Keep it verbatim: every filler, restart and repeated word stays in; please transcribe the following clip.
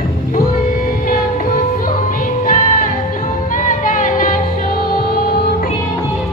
फुल्लकुसुमितद्रुमदलशोभिनी.